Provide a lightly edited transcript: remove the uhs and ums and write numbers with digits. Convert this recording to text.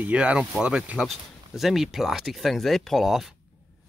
I don't bother about the clips. There's any plastic things, they pull off.